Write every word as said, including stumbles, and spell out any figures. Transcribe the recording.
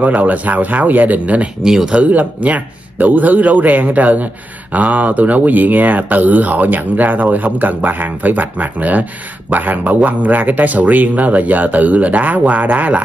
Bắt đầu là xào xáo gia đình nữa này, nhiều thứ lắm nha, đủ thứ rối ren hết trơn á. À, tôi nói quý vị nghe, tự họ nhận ra thôi, không cần bà Hằng phải vạch mặt nữa. Bà Hằng bà quăng ra cái trái sầu riêng đó là giờ tự là đá qua đá lại.